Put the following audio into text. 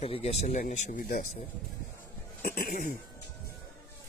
গ্যাসের লাইনের সুবিধা আছে।